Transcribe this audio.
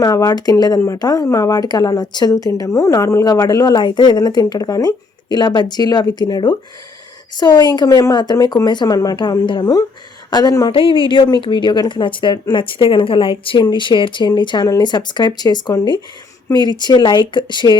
మా వాడు తినలేదనమాట. మా వాడికి అలా నచ్చదు తినడము. నార్మల్గా వడలు అలా అయితే ఏదైనా తింటాడు, కానీ ఇలా బజ్జీలు అవి తినడు. సో ఇంకా మేము మాత్రమే కుమ్మేసామన్నమాట అందరము. అదనమాట ఈ వీడియో. మీకు వీడియో కనుక నచ్చితే కనుక లైక్ చేయండి, షేర్ చేయండి, ఛానల్ని సబ్స్క్రైబ్ చేసుకోండి. మీరు ఇచ్చే లైక్, షేర్.